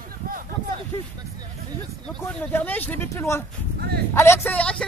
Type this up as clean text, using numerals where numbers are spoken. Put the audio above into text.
Comme d'habitude. Le cône, le dernier, je l'ai mis plus loin. Allez, accélère, accélère.